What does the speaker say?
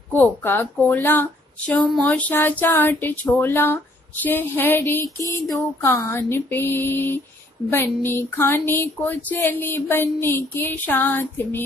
Coca Cola samosa chaat छोला शहर की दुकान पे, बन्नी खाने को चली बन्नी के साथ में।